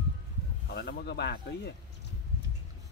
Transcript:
Hồi đó nó mới có 3 kg.